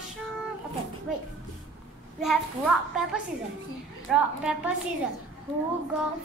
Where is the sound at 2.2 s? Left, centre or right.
Centre.